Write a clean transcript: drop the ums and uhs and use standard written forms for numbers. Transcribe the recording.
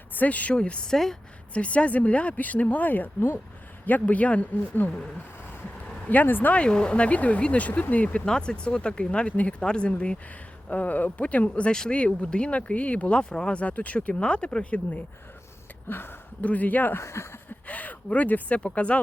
Це що, і все? Це вся земля, більш немає. Ну, якби я, ну, я не знаю, на відео видно, що тут не 15 соток і навіть не гектар землі. Потім зайшли у будинок, і була фраза: "А тут що, кімнати прохідні?" Друзі, я вроді все показала.